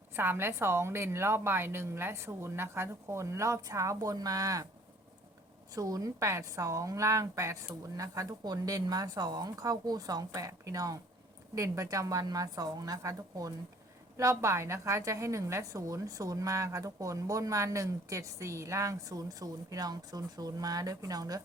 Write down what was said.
3 และ 2 เด่นรอบบ่าย 1 และ 0 นะคะ ทุกคนรอบเช้าบนมา 082 ล่าง 80 นะคะ ทุกคนเด่นมา 2 เข้าคู่ 28 พี่น้อง เด่นประจำวันมา 2 นะคะ ทุกคน รอบบ่ายนะคะจะให้ 1 และ 0 0 มาค่ะทุกคนบนมา 174 ล่าง 00 พี่น้อง 00 มาเด้อพี่น้องเด้อ